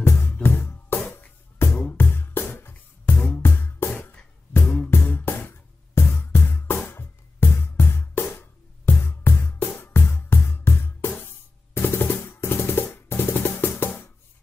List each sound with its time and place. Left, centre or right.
0.0 s music: left
11.7 s drum: left